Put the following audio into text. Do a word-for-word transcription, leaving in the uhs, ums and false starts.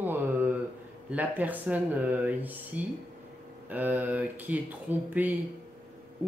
Euh, la personne euh, ici euh, qui est trompée.